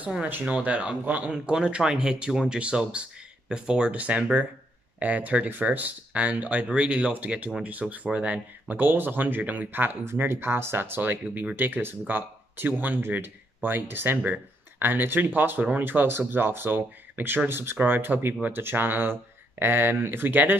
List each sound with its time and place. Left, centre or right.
0.0 s speech: right
1.3 s speech: centre; by 20.5 s right